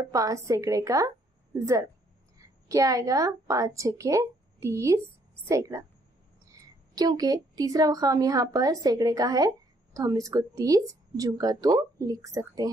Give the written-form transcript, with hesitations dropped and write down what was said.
5 सैकड़े का ज़र्ब क्या आएगा? 5 छक्के 30 सैकड़ा। क्योंकि तीसरा मकाम यहाँ पर सैकड़े का है तो हम इसको 30 जुमका तो लिख सकते हैं।